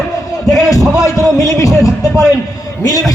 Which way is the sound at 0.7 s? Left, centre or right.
Left.